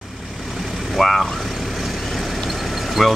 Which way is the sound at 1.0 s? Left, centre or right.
Centre.